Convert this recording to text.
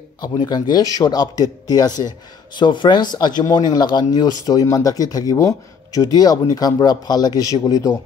Apuni khan ke short update di ase. So friends, aji morning laga news to iman tak hi thakibo. Jodi apuni khan para bhal lagise koile to.